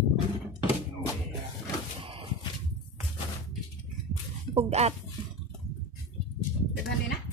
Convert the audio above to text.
Bugat. Daghan din na.